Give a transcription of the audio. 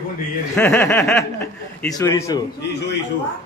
Isu Risu. Isu Isu.